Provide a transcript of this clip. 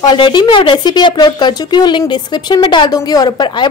Already मैं recipe upload कर चुकी हूँ, लिंक डिस्क्रिप्शन में डाल दूंगी और ऊपर आई।